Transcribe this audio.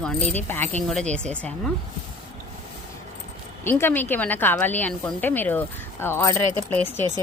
ఇది ప్యాకింగ్ కూడా చేసేసాము. ఇంకా మీకు ఏమైనా కావాలి అనుకుంటే మీరు ఆర్డర్ అయితే ప్లేస్ చేసి.